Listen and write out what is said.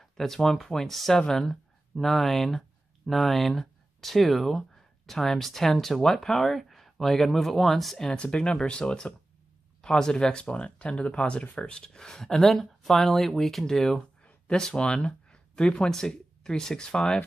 That's 1.7992 times 10 to what power? Well, you got to move it once, and it's a big number, so it's a positive exponent, 10 to the positive first. And then finally, we can do this one, 3.365.